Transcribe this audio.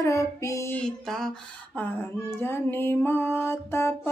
पिता, अंजनी माता।